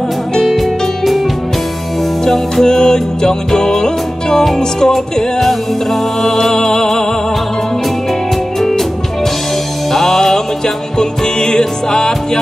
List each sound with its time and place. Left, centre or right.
0.4 s music: centre
2.2 s music: centre
8.5 s music: centre